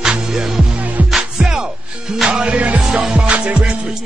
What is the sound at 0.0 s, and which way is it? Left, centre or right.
Music, centre.